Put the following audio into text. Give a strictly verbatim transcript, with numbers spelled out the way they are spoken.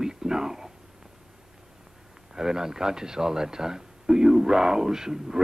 Weak now. I've been unconscious all that time. Do you rouse and